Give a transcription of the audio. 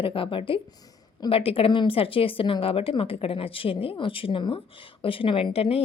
కాబట్టి. బట్ ఇక్కడ మేము సెర్చ్ చేస్తున్నాం కాబట్టి మాకు ఇక్కడ నచ్చింది, వచ్చినాము. వచ్చిన వెంటనే.